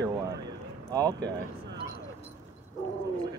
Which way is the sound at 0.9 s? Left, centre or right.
Centre.